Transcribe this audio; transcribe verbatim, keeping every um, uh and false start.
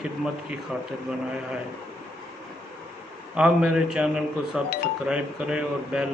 खिदमत की खातिर बनाया है। आप मेरे चैनल को सब्सक्राइब करें और बेल।